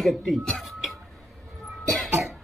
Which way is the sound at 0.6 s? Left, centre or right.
Centre.